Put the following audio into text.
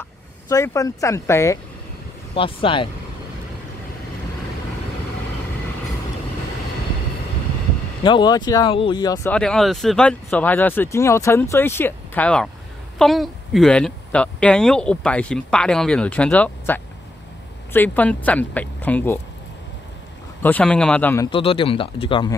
追分站北，哇塞！15273551哦，12点24分，所拍的是经由陈追线开往丰原的 NU500型8辆编组全车在追分站北通过。和下面干嘛？咱们多多点我们的以及各位。